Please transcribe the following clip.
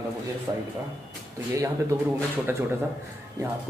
मुझे साइड का। तो ये यहाँ पे दो रूम है छोटा छोटा सा, यहाँ आपको।